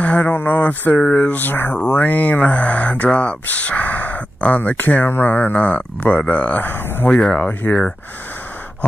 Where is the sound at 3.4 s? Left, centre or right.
Left.